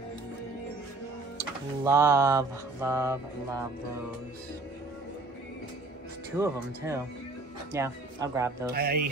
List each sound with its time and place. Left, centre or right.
1.9 s music: centre
6.3 s music: centre
8.7 s speech: right